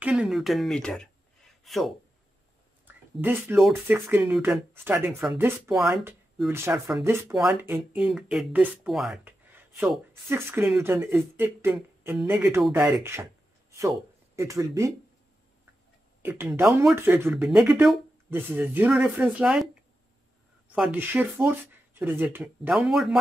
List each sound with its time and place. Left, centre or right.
0.0 s speech: centre
16.2 s speech: centre
20.7 s speech: centre